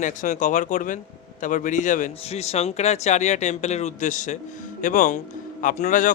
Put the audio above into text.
একসঙ্গে কভার করবেন, তারপর বেরিয়ে যাবেন শ্রী শঙ্করাচার্য টেম্পলের উদ্দেশ্যে। এবং আপনারা যখন